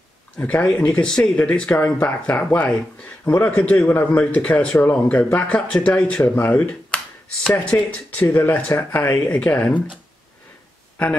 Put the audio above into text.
Okay, and you can see that it's going back that way. And what I can do when I've moved the cursor along, go back up to data mode, set it to the letter A again, and